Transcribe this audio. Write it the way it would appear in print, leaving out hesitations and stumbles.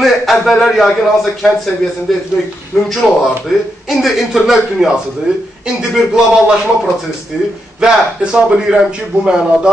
Əvvəllər yəqin hansısa kənd səviyyəsində etmək mümkün olardı. İndi internet dünyasıdır, indi bir qloballaşma prosesidir və hesab eləyirəm ki, bu mənada.